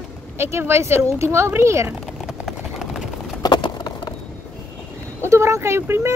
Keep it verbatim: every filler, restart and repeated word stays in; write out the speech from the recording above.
É quem vai ser o último a abrir. O tubarão caiu primeiro.